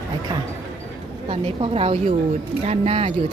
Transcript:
ไปค่ะ ตอนนี้พวกเราอยู่ด้านหน้าอยู่